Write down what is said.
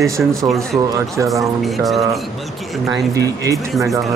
Stations also at around 98 MHz.